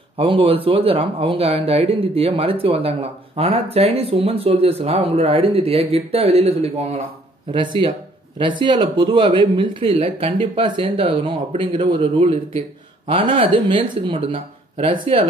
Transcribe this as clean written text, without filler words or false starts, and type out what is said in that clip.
அவங்க ஒரு சோல்ஜராம், அவங்க அந்த ஐடென்டிட்டியை மறைச்சி வந்தாங்களாம். ஆனால் சைனீஸ் உமன் சோல்ஜர்ஸ்லாம் அவங்களோட ஐடென்டிட்டியை கெட்டாக வெளியில் சொல்லிக்குவாங்களாம். ரஷ்யாவில் பொதுவாகவே மிலிட்ரியில் கண்டிப்பாக சேர்ந்தாகணும் அப்படிங்கிற ஒரு ரூல் இருக்குது. ஆனால் அது மேல்ஸுக்கு மட்டும்தான். ரஷ்யாவில்.